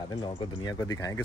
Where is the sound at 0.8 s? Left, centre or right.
Centre.